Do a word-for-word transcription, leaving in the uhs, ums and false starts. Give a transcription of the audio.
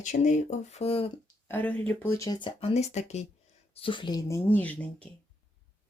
В аерогрилі виходить, а низ такий суфлейний, ніжненький.